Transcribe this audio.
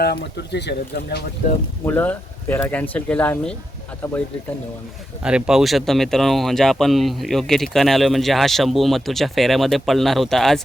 मथुरची शर्यत जमल्यावर मुलं फेरा कॅन्सल केला आम्ही. आता बैल रिटर्न नेऊ आम्ही. अरे, पाहू शकतो मित्रांनो, म्हणजे आपण योग्य ठिकाणी आलो. म्हणजे हा शंभू मथुरच्या फेऱ्यामध्ये पळणार होता आज.